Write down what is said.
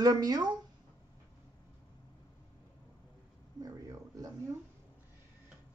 Lemieux. Mario Lemieux.